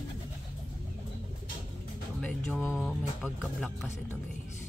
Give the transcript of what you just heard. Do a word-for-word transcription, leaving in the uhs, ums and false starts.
So, medyo may pagka-black kasi ito guys.